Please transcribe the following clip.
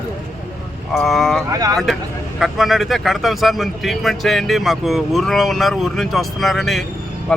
అంటే కట్టమని అడిగితే కడతాం సార్, మేము ట్రీట్మెంట్ చేయండి, మాకు ఊరిలో ఉన్నారు, ఊరి నుంచి వస్తున్నారని.